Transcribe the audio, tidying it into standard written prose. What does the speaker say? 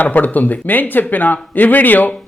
కనపడుతుంది. మేం చెప్పిన ఈ వీడియో.